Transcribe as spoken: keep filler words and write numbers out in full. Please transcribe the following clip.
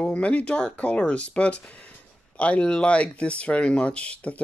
Many dark colors, but I like this very much, that.